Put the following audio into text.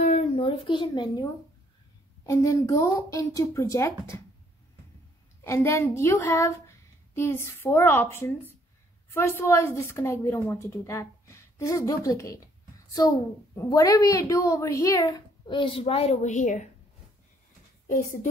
Notification menu, and then go into project, and then you have these four options. First of all is disconnect. We don't want to do that. This is duplicate. So whatever you do over here is right over here. It's